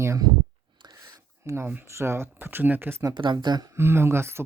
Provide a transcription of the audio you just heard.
No, że odpoczynek jest naprawdę mega super.